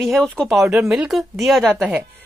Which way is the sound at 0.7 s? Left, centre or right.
Centre.